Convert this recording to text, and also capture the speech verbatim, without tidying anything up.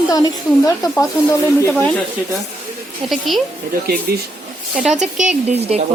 কিন্তু অনেক সুন্দর, তো পছন্দ হলে নিতে পারেন। এটা এটা কি? এটা কেক ডিশ। এটা হচ্ছে কেক ডিশ দেখুন।